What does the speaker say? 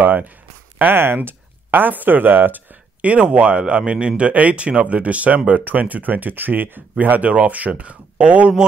And after that, in a while, I mean, in the 18th of the December 2023, we had eruption. Almost.